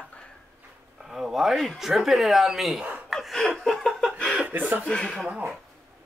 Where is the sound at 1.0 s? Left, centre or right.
Centre.